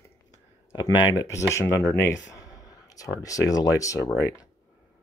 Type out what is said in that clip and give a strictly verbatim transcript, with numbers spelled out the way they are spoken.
A magnet positioned underneath. It's hard to see, the light's so bright.